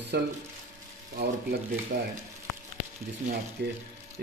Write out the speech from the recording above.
Universal power plug देता है, जिसमें आपके।